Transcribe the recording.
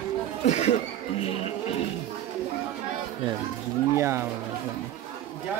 El diablo.